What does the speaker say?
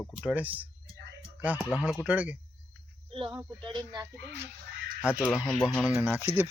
કુટડે કા લહણ કુટડે કે? લહણ કુટાડીને નાખી દઉં ને. હા, તો લહણ બહણ ને નાખી દે.